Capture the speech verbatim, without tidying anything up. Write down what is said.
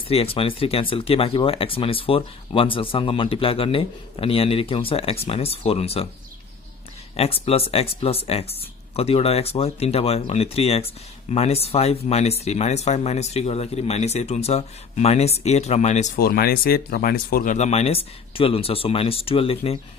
Three x minus three cancel के बाँकी भयो x minus four वानसँग multiply गर्ने अनि यहाँनिर के हुन्छ x minus four हुन्छ x plus x plus x कतिवटा एक्स भयो तिनवटा भयो भने three x minus five minus three minus five minus three गर्दाखेरि माइनस एट हुन्छ माइनस एट र minus four minus at र माइनस फोर गर्दा माइनस टुवेल्भ हुन्छ so minus twelve लेख्ने।